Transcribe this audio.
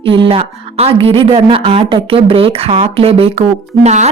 ಇಲ್ಲ, ಆ ಗಿರಿಧರ್ನ ಆಟಕ್ಕೆ ಬ್ರೇಕ್ ಹಾಕ್ಲೇಬೇಕು.